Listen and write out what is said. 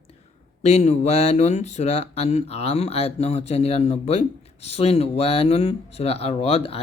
কিন ওয়ানুন, সূরা আনআম, আয়াত নং হচ্ছে 99। সিন ওয়ানুন, সূরা আর রদ।